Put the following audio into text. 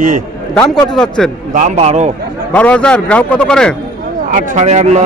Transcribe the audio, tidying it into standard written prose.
দাম কত যাচ্ছেন? দাম 12। 12,000। গ্রাহক কত করে? 8, 8.5, 9।